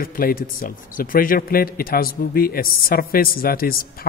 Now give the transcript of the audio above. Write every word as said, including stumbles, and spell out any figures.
Plate itself. The pressure plate, it has to be a surface that is.